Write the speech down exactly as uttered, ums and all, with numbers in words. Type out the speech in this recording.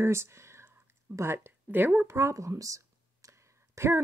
But there were problems.